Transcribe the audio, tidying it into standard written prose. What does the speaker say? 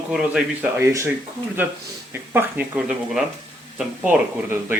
Kurwa, zajebiste, a jeszcze, kurde, jak pachnie, kurde, w ogóle. Ten por, kurde, tutaj.